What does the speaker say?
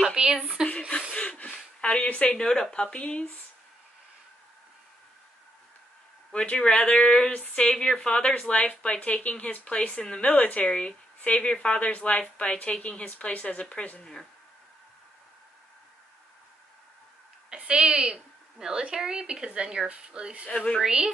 Puppies. How do you say no to puppies? Would you rather save your father's life by taking his place in the military, save your father's life by taking his place as a prisoner? I say military because then you're at least free.